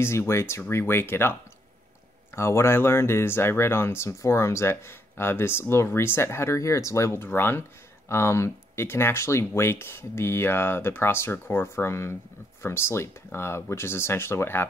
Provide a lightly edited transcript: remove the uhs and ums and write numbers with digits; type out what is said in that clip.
Easy way to rewake it up. What I learned is I read on some forums that this little reset header here, it's labeled run. It can actually wake the processor core from sleep, which is essentially what happened.